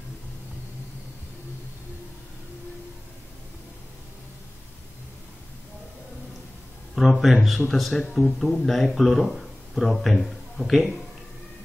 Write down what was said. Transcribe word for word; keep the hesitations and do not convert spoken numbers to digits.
Propane શું થશે? Two two dichloro propane. Okay.